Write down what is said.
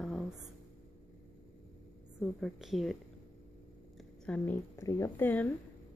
Super cute. So I made 3 of them.